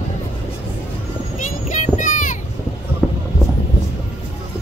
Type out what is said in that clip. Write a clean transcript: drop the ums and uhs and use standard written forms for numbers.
Tinkerbell!